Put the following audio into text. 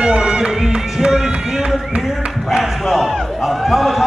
Is going to be Jerry Fear the Beard Braswell out of Kamikaze.